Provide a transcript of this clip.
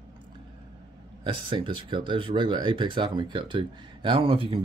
That's the Saint Pisser cup. There's a regular Apex Alchemy cup too. And I don't know if you can